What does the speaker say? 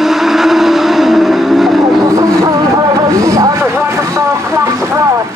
Attention please, we're waiting on one more class 1.